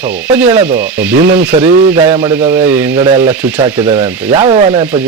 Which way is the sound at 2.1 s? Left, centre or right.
Centre.